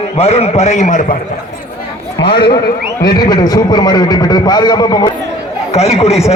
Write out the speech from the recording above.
வருண் பரங்கி மாடு மாடு வெற்றி பெற்றது. சூப்பர் மாடு வெற்றி பெற்றது. பாதுகாப்பா கல்குடி.